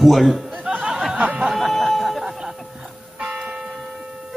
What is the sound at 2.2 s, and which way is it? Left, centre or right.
Music, centre.